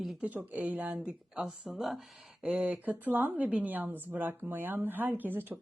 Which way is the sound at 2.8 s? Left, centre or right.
Right.